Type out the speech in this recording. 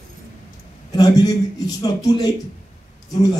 And I believe it's not too late through the